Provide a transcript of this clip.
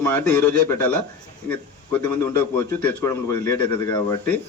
అంటే ఈ రోజే పెట్టాలా, ఇంకా కొద్దిమంది ఉండకపోవచ్చు, తెచ్చుకోవడం కొద్దిగా లేట్ అవుతుంది కాబట్టి.